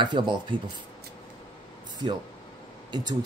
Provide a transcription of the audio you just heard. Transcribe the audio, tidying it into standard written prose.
I feel both people feel into each